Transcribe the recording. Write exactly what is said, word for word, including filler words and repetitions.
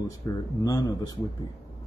Spirit, none of us would be.